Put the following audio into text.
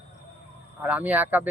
আর আমি একা।